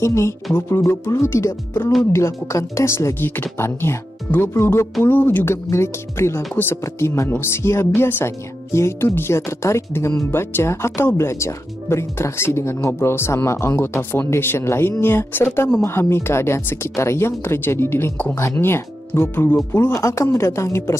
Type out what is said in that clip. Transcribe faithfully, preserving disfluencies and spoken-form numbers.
Ini, dua puluh dua puluh tidak perlu dilakukan tes lagi ke depannya. dua puluh dua puluh juga memiliki perilaku seperti manusia biasanya, yaitu dia tertarik dengan membaca atau belajar, berinteraksi dengan ngobrol sama anggota foundation lainnya, serta memahami keadaan sekitar yang terjadi di lingkungannya. dua puluh dua puluh akan mendatangi.